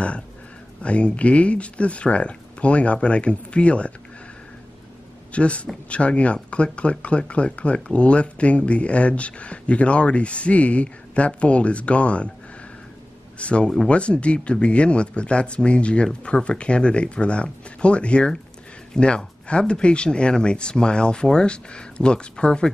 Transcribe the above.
That. I engage the thread, pulling up, and I can feel it. Just chugging up, click, click, click, click, click, lifting the edge. You can already see that fold is gone. So it wasn't deep to begin with, but that means you get a perfect candidate for that. Pull it here. Now, have the patient animate, smile for us. Looks perfect.